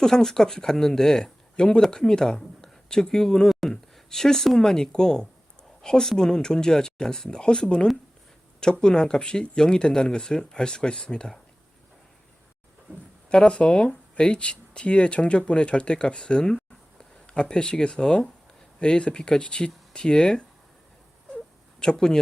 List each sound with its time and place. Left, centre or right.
0.0 s speech: centre
13.3 s speech: centre
21.8 s speech: centre